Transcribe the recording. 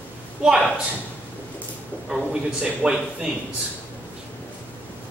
White, or we could say white things.